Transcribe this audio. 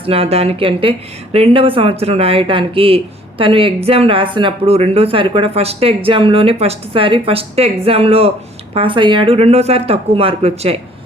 దానికి అంటే రెండవ సంవత్సరం రాయటానికి తను ఎగ్జామ్ రాసినప్పుడు రెండోసారి కూడా ఫస్ట్ ఎగ్జామ్లోనే ఫస్ట్ సారి ఫస్ట్ ఎగ్జామ్లో పాస్ అయ్యాడు. రెండోసారి తక్కువ మార్కులు వచ్చాయి.